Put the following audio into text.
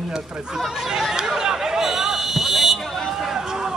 Al 3.